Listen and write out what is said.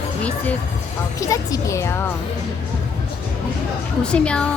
루이스 피자집이에요. 보시면.